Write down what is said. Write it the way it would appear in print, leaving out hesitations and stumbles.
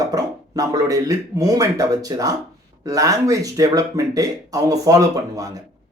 அப்புறம் நம்மளுடைய லிப் மூமெண்ட்டை வச்சு தான் லாங்குவேஜ் டெவலப்மெண்ட்டே அவங்க ஃபாலோ பண்ணுவாங்க.